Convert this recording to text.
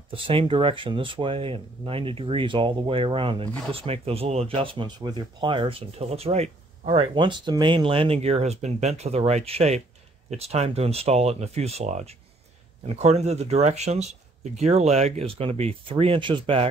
The same direction this way and 90 degrees all the way around, and you just make those little adjustments with your pliers until it's right. All right, once the main landing gear has been bent to the right shape, it's time to install it in the fuselage. And according to the directions, the gear leg is going to be 3 inches back.